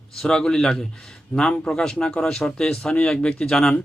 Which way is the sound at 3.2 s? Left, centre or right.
Left.